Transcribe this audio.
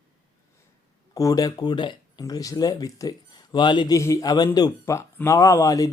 കൂടെ കൂടെ, ഇംഗ്ലീഷിലെ വിത്ത്. വാലിദിഹി അവന്റെ ഉപ്പ, മഅ.